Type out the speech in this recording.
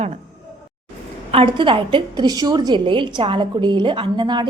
അടുത്തതായിട്ട് തൃശ്ശൂർ ജില്ലയിൽ ചാലക്കുടിയിൽ അന്നനാട്.